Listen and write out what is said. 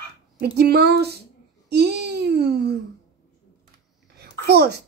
Mickey Mouse. Ew. First.